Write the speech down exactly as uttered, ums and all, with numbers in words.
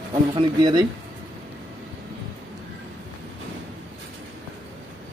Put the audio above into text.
অল্পখানিক দিয়ে দেই।